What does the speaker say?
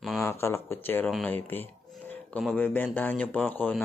Mga kalakwatserong Noypi. Kung mabebentahan nyo po ako.